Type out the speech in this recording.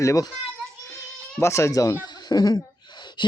बघ, बसायचं जाऊन.